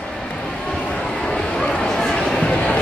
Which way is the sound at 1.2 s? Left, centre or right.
Centre.